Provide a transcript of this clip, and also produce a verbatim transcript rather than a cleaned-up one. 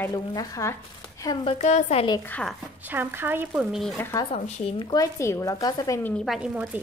ลุงนะคะแฮมเบอร์เกอร์ไซส์เล็กค่ะ ชามข้าวญี่ปุ่นมินินะคะ สอง ชิ้น กล้วยจิ๋ว แล้วก็จะเป็น mini bun อิโมจิ